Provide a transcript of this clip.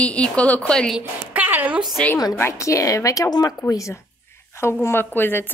E colocou ali. Cara, não sei, mano. Vai que é alguma coisa. Alguma coisa.